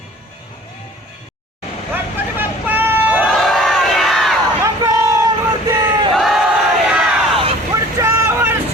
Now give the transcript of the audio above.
गणपती बाप्पा, मंगलमूर्ती, पुढच्या वर्षी.